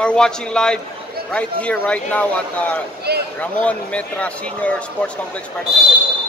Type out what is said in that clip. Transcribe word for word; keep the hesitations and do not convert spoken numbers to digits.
Are watching live right here, right now at uh, Ramon Mitra Senior Sports Complex, Puerto Princesa.